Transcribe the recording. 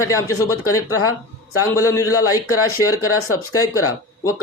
आमच्यासोबत कनेक्ट राहा. चांगभलं न्यूजला लाईक करा, शेअर करा, सबस्क्राईब करा व.